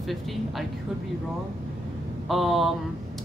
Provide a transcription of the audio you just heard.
50. I could be wrong.